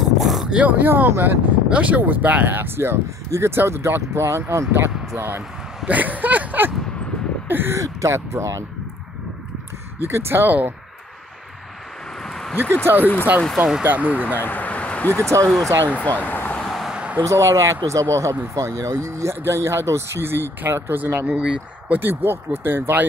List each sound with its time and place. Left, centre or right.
0.0 s a sound: centre
0.6 s speech: right
5.9 s speech: right
7.8 s speech: right
10.0 s speech: right
13.0 s speech: left
13.6 s speech: centre
13.8 s speech: right
14.4 s a sound: left
15.9 s speech: left
16.5 s vehicle: centre
16.8 s a sound: centre
17.2 s speech: right
21.4 s speech: centre; by 23.0 s right